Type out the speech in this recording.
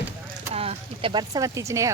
ಇತ್ತೆ ಬರ್ಸ ಬತ್ತಿಜ್ನೆ.